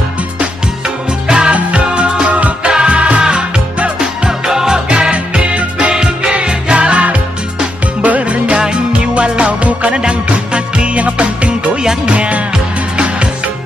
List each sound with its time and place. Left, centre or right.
1.2 s music: centre
1.5 s music: right; by 4.8 s centre
4.8 s music: right